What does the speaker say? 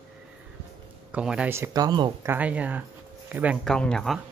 Còn ngoài đây sẽ có một cái ban công nhỏ.